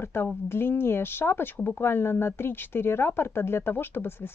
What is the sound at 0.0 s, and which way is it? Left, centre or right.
Speech, left.